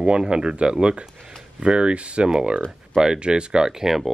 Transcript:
100 that look very similar by J. Scott Campbell.